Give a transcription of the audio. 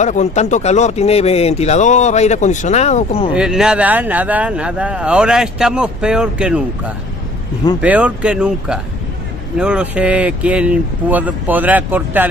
Ahora con tanto calor, ¿tiene ventilador, aire acondicionado? ¿Cómo? Nada, nada, nada. Ahora estamos peor que nunca. Peor que nunca. No lo sé quién podrá cortar.